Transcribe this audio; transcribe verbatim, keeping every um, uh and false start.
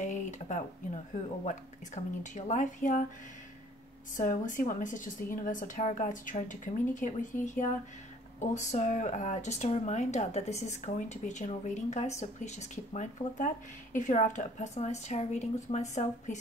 About, you know, who or what is coming into your life here. So we'll see what messages the universe or tarot guides are trying to communicate with you here. Also, uh, just a reminder that this is going to be a general reading, guys, so please just keep mindful of that. If you're after a personalized tarot reading with myself, please